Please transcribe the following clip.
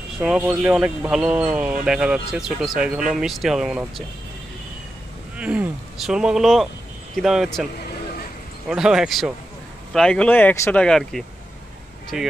সুরমা ফজলি অনেক ভালো দেখা যাচ্ছে, ছোট সাইজ হলেও মিষ্টি হবে মনে হচ্ছে। সুরমাগুলো কি দামে বেচছেন? ওটাও 100, প্রায়গুলো 100 টাকা আর কি। ঠিক।